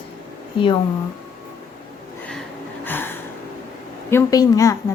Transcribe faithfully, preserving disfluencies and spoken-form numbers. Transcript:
Yung yung pain nga na.